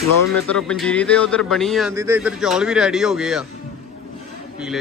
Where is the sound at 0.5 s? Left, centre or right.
Centre.